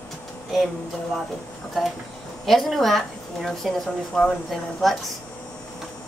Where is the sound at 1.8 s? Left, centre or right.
Centre.